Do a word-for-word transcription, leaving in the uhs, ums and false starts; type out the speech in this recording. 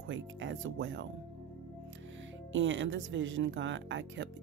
Quake as well. And in this vision, God, I kept